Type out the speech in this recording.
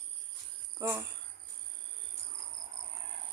Bon.